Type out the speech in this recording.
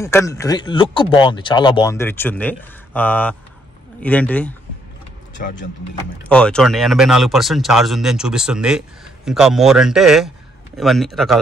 కానీ లుక్ బాగుంది, చాలా బాగుంది, రిచ్ ఉంది. ఇదేంటిది? చార్జ్ ఎంత ఉంది లిమిట్? ఓ చూడండి, 84% ఛార్జ్ ఉంది అని చూపిస్తుంది. ఇంకా మోర్ అంటే ఇవన్నీ రకాల.